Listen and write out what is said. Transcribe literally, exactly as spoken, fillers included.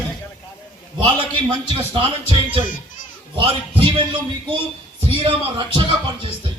వాళ్ళకి మంచిగా స్నానం చేయించండి. వారి దీవెనలు మీకు శ్రీరామ రక్షగా పనిచేస్తాయి.